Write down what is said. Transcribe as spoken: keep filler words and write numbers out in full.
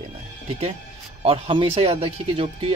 देना है, ठीक है। और हमेशा याद रखिए कि जो कि।